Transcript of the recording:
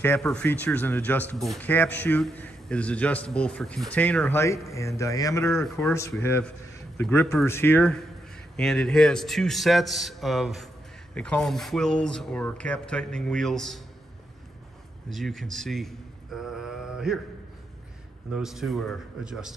Capper features an adjustable cap chute. It is adjustable for container height and diameter. Of course, we have the grippers here, and it has two sets of, they call them quills or cap tightening wheels, as you can see here. And those two are adjustable.